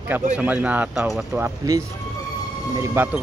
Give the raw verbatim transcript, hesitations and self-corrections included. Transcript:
आपको समझ में आता होगा। तो आप प्लीज़ मेरी बातों को।